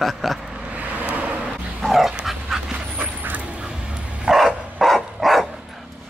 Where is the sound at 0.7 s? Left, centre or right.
Right.